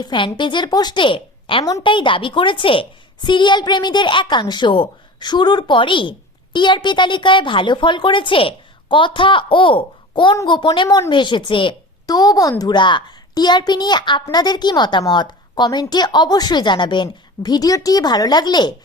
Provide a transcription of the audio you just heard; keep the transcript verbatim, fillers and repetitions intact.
Fan পেজের পোস্টে এমনটাই দাবি করেছে সিরিয়াল প্রেমীদের একাংশ। শুরুর পরই টিআরপি তালিকায় ভালো ফল করেছে কথা ও কোন গোপনে মন ভেসেছে। তো বন্ধুরা, টিআরপি নিয়ে আপনাদের কি মতামত কমেন্টে অবশ্যই জানাবেন। ভিডিওটি ভালো লাগলে।